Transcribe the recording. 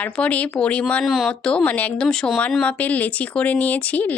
তারপরে পরিমাণ মতো মানে একদম সমান মাপের লেচি করে নিয়েছি।